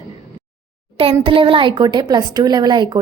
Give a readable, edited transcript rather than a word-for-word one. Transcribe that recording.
10th level ആയിക്കോട്ടെ, +2 level ആയിക്കോട്ടെ.